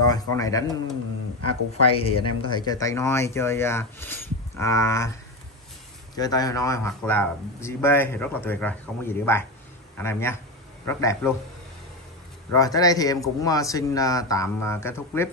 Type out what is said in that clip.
Rồi con này đánh Accuphase thì anh em có thể chơi tay noi, chơi tay noi hoặc là JB thì rất là tuyệt rồi, không có gì để bàn anh em nha, rất đẹp luôn. Rồi tới đây thì em cũng xin tạm kết thúc clip.